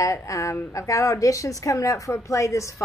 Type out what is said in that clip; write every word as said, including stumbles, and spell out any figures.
Um, I've got auditions coming up for a play this fall.